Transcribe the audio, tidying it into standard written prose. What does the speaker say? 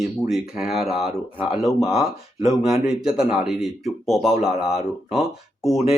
မှုတွေခံရတာတို့အလုံးမှာလုပ်ငန်းတွေပြဿနာလေးတွေပေါ်ပေါက်လာတာတို့နော်ကိုနဲ့။